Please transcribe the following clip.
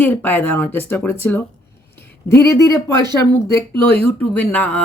পায়ে দাঁড়ানোর চেষ্টা করেছিল। ধীরে ধীরে পয়সার মুখ দেখলো, ইউটিউবে না।